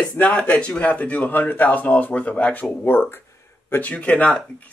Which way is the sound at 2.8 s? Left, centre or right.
Left.